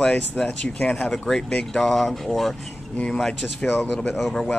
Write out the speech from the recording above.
Place that you can't have a great big dog, or you might just feel a little bit overwhelmed.